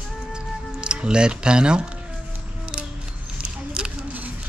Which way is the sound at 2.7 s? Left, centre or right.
Right.